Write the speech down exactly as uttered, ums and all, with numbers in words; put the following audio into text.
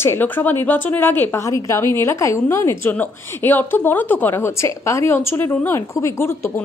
লোকসভা নির্বাচনের আগে পাহাড়ি গ্রামীণ এলাকায় উন্নয়নের জন্য এই অর্থ বরাদ্দ করা হচ্ছে। পাহাড়ি অঞ্চলের উন্নয়ন খুবই গুরুত্বপূর্ণ।